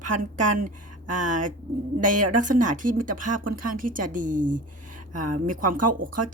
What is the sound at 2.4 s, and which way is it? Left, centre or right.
A woman's voice, right.